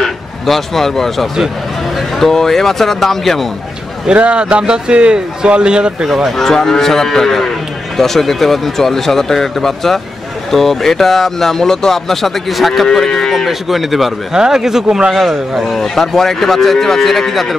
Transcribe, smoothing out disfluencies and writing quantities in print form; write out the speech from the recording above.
10 মাস বয়স আছে। তো এই বাচ্চাটার দাম কেমন? এরা দাম চাচ্ছে 44,000 টাকা ভাই। 44,000 টাকা। দর্শক দেখতে পাচ্ছেন 44,000 টাকার একটা বাচ্চা। তো এটা মূলত আপনার সাথে কি সাক্ষাৎ করে কিছু কম বেশি করে নিতে পারবে? হ্যাঁ, কিছু কম রাখা যাবে ভাই। ও, তারপরে একটা বাচ্চা দেখতে পাচ্ছি, এটা কি জাতের?